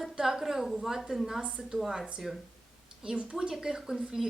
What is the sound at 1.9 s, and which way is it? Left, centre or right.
Speech, right.